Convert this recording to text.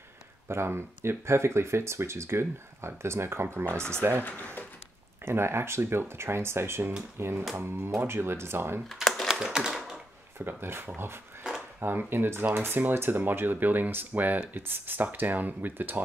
But it perfectly fits, which is good. There's no compromises there. And I actually built the train station in a modular design. Forgot that fall off. In a design similar to the modular buildings where it's stuck down with the